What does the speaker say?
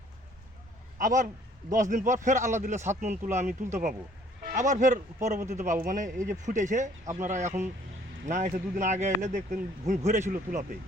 আবার 10 দিন পর ফের আল্লাহ দিলে 7 মণ তুলা আমি তুলতে পাবো, আবার ফের পরবর্তীতে পাবো। মানে এই যে ফুটেছে, আপনারা এখন না এসে দুদিন আগে এলে দেখতেন ভুঁই ভরেছিল তুলাতে।